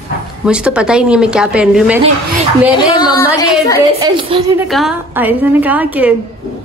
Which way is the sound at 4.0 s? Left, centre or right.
Centre.